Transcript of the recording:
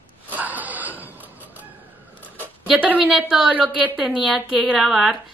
Ya terminé todo lo que tenía que grabar.